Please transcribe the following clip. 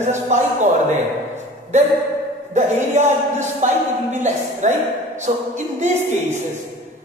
Is a spike over there. Then the area of the spike, it will be less, right? So in these cases,